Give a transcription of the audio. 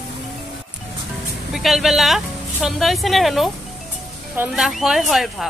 বিকালবেলা সন্ধ্যা হয়েছে না হেন, সন্ধ্যা হয় হয় ভাব।